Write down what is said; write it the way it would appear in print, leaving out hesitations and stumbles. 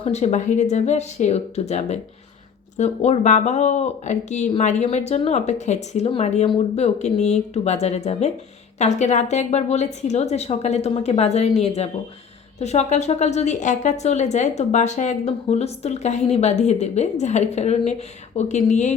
সে বাহিরে যাবে আর সেও একটু যাবে। তো ওর বাবাও আর কি মারিয়ামের জন্য অপেক্ষায় ছিল, মারিয়াম উঠবে, ওকে নিয়ে একটু বাজারে যাবে। কালকে রাতে একবার বলেছিল যে সকালে তোমাকে বাজারে নিয়ে যাব। তো সকাল সকাল যদি একা চলে যায় তো বাসায় একদম হুলস্থুল কাহিনী বাঁধিয়ে দেবে, যার কারণে ওকে নিয়েই।